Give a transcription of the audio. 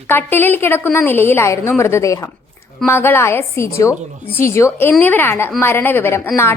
കട്ടിലിൽ കിടക്കുന്ന നിലയിലായിരുന്നു മൃതദേഹം. മകളായ സിജോ, ജിജോ എന്നിവരാണ് മരണവിവരം.